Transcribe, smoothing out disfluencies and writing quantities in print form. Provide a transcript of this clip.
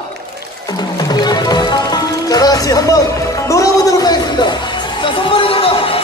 자, 다 같이 한번 놀아보도록 하겠습니다. 자, 손머리 들고.